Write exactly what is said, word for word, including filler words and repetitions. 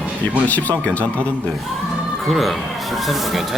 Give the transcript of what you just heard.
이번에 십삼 괜찮다던데. 그래, 십삼도 괜찮.